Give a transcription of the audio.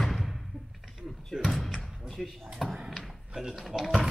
去了，我休息。跟着走吧。